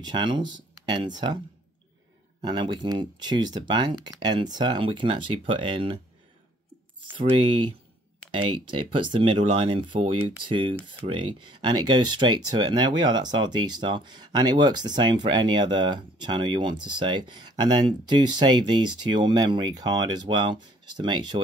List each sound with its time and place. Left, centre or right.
0.0 s speech: centre
2.4 s speech: centre
7.0 s speech: right